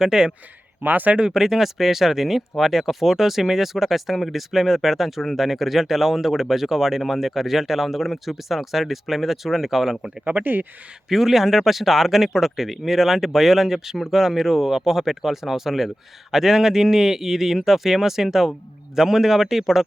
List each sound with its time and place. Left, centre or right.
0.0 s speech: centre
0.8 s a man's voice: right
1.2 s speech: centre
10.4 s a man's voice: right
11.1 s speech: centre